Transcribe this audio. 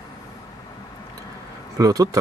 Bluetooth.